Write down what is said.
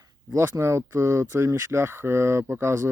Власне, от цей мій шлях показує.